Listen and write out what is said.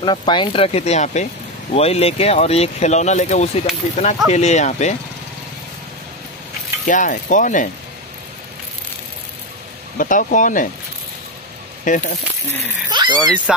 अपना पैंट रखे थे यहाँ पे, वही लेके और ये खिलौना लेके उसी टाइम से इतना खेले यहाँ पे। क्या है, कौन है बताओ, कौन है? तो अभी।